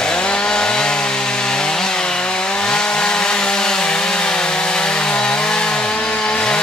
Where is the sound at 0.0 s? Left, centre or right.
Centre.